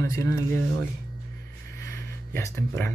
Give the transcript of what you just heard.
Amanecieron el día de hoy? Ya es temprano.